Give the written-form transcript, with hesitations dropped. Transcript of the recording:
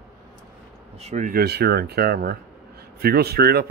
I'll show you guys here on camera. If you go straight up